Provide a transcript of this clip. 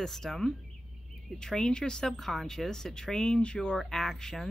System. It trains your subconscious, it trains your actions.